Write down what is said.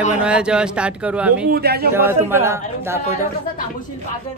बनवायला जेव्हा स्टार्ट करू आम्ही तेव्हा तुम्हाला दाखवतो.